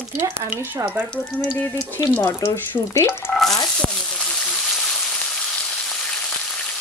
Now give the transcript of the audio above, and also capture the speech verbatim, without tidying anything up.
আমি সবার প্রথমে দিয়ে দিচ্ছি মটরশুঁটি আর টমেটো কুচি।